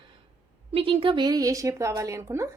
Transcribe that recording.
మీకు ఇంకా వేరే ఏ షేప్ కావాలి అనుకున్నా.